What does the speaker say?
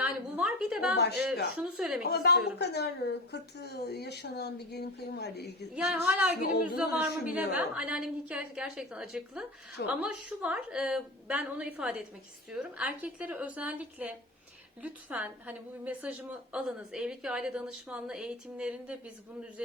Yani bu var. Bir de ben şunu söylemek istiyorum. Ama Ben bu kadar katı yaşanan bir gelin kayınvalide ilgisi Yani hala günümüzde var mı bilemem. Anneannemin hikayesi gerçekten acıklı. Çok. Ama şu var, ben onu ifade etmek istiyorum. Erkeklere özellikle lütfen hani bu mesajımı alınız. Evlilik ve aile danışmanlığı eğitimlerinde biz bunun üzerine